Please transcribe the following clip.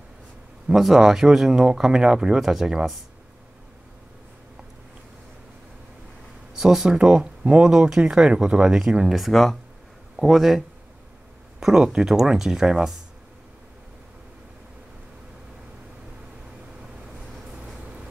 まずは標準のカメラアプリを立ち上げます。そうするとモードを切り替えることができるんですが、ここでプロというところに切り替えます。